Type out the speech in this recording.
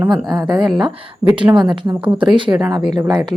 അതായത് എല്ലാ ബിറ്റിലും വന്നിട്ട് നമുക്ക് 3 ഷെയ്ഡാണ് അവൈലബിൾ ആയിട്ടുള്ളത്.